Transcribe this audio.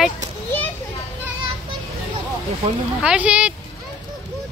हर्षित.